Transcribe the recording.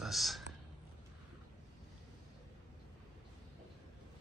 This.